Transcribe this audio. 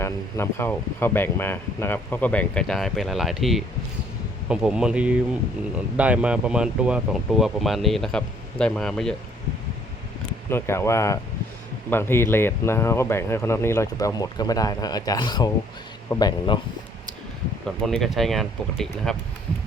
นำเข้าเขาแบ่งมานะครับเขาก็แบ่งกระจายไปหลาย ๆ ที่ ของผมบางที ได้มาประมาณตัวสองตัวประมาณนี้นะครับ ได้มาไม่เยอะ นอกจากว่า บางที่เลทนะเขาก็แบ่งให้คนนี้เราจะไปเอาหมดก็ไม่ได้นะอาจารย์เขาก็แบ่งเนาะ ส่วนพวกนี้ก็ใช้งานปกตินะครับ